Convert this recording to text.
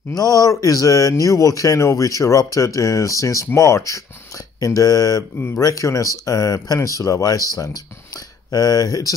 Nar is a new volcano which erupted since March in the Reykjanes Peninsula of Iceland. It